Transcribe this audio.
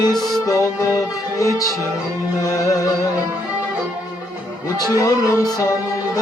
His dolup içime, uçuyorum sandım.